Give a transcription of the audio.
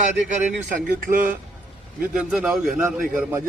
अधिकाऱ्यांनी सांगितलं, मी त्यांचं नाव घेणार नाही, कारण माझी.